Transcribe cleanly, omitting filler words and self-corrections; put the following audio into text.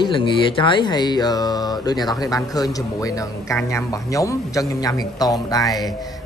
ល្ងាចហើយហើយដូចអ្នកនរគ្នាបានឃើញជាមួយនឹងការញ៉ាំរបស់ខ្ញុំអញ្ចឹងខ្ញុំញ៉ាំរៀងតមដែរ។